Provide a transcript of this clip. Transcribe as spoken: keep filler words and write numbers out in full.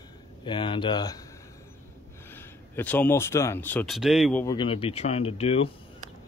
And uh, it's almost done. So today what we're gonna be trying to do